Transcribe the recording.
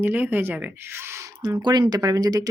নিলেই হয়ে যাবে, করে নিতে পারবেন। যদি একটু।